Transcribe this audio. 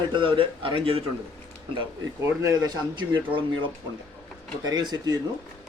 അവർ arrange ചെയ്തിട്ടുണ്ട്. ഉണ്ടാവും. ഈ കോഡിന് ഏകദേശം 5 മീറ്ററോളം നീളം ഉണ്ട്. അപ്പോൾ കരയിൽ സെറ്റ് ചെയ്യുന്നു.